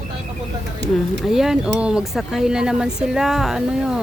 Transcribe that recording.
Ayan, oh, magsakay na naman sila. Ano yun?